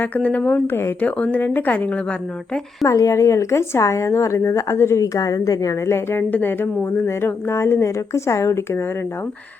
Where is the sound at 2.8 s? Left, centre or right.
Left.